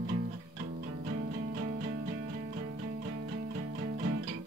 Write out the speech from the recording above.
(no speech)